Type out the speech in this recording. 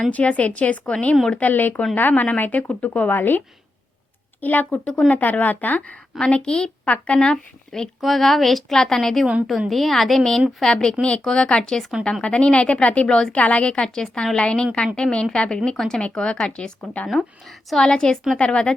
మంచిగా సెట్ చేసుకొని ముడతలు లేకుండా మనమైతే కుట్టుకోవాలి. ఇలా కుట్టుకున్న తర్వాత మనకి పక్కన ఎక్కువగా వేస్ట్ క్లాత్ అనేది ఉంటుంది. అదే మెయిన్ ఫ్యాబ్రిక్ని ఎక్కువగా కట్ చేసుకుంటాం కదా. నేనైతే ప్రతి బ్లౌజ్కి అలాగే కట్ చేస్తాను. లైనింగ్ కంటే మెయిన్ ఫ్యాబ్రిక్ని కొంచెం ఎక్కువగా కట్ చేసుకుంటాను. సో అలా చేసుకున్న తర్వాత.